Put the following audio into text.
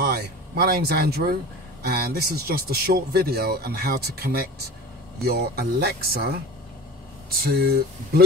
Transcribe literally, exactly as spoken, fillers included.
Hi, my name's Andrew, and this is just a short video on how to connect your Alexa to Bluetooth.